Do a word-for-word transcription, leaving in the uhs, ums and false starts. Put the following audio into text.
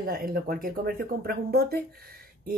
En cualquier comercio compras un bote.